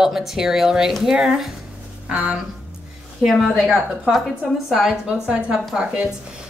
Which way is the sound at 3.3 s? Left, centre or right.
Centre.